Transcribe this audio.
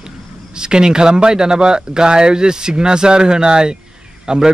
Scanning खालामबाय। दानाबा गाहायाव जे सिगनेसार होनाय, ओमफ्राय।